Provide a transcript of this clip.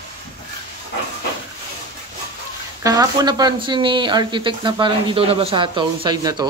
Kahapon napansin ni architect na parang hindi daw nabasa to, yung side na to.